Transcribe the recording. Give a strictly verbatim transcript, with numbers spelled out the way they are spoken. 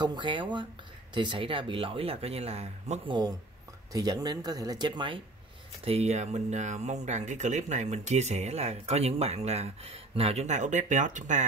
Không khéo á, thì xảy ra bị lỗi là coi như là mất nguồn, thì dẫn đến có thể là chết máy. Thì mình mong rằng cái clip này mình chia sẻ là có những bạn là nào chúng ta update BIOS chúng ta.